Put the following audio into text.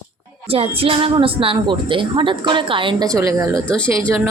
যাচ্ছিলাম এখন স্নান করতে, হঠাৎ করে কারেন্টটা চলে গেল, তো সেই জন্য।